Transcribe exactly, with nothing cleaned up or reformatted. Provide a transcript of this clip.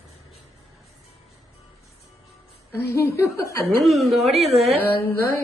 എന്തോടി ഇത്? എന്തോ.